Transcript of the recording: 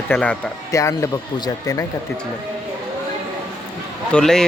त्याला आता ते आणलं बघ पूजा, ते नाही का तिथलं तो लय.